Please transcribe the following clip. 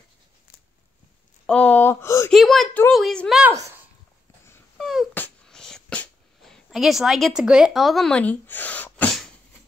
Oh, he went through his mouth. I guess I get to get all the money.